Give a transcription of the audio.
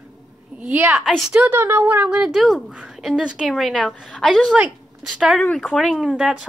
Yeah, I still don't know what I'm gonna do in this game right now. I just like started recording and that's